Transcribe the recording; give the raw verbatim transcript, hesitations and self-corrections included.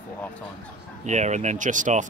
Before half time. Yeah, and then just after.